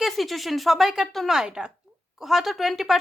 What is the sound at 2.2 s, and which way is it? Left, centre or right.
Speech, centre.